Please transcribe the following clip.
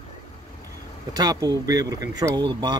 The top will be able to control, the bottom.